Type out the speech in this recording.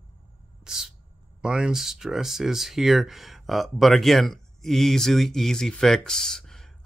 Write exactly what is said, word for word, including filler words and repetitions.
Spine stresses here. Uh, but again, easy, easy fix.